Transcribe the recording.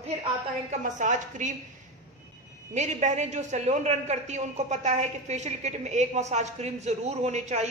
फिर आता है इनका मसाज क्रीम। मेरी बहनें जो सैलून रन करती हैं उनको पता है कि फेशियल किट में एक मसाज क्रीम ज़रूर होनी चाहिए।